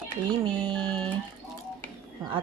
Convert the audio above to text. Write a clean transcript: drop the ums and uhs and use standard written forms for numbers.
Creamy. Ang